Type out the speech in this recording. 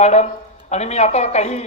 Madam. आणि मी आता काही.